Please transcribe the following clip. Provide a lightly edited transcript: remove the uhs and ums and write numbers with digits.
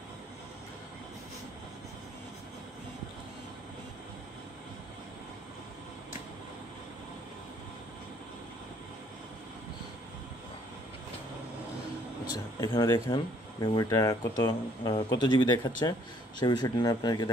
আচ্ছা, এখানে দেখেন মেমোরিটা কত জিবি দেখাচ্ছে সে বিষয়টি নিয়ে আপনাদেরকে।